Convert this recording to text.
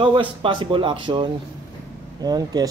Lowest possible action. Yan,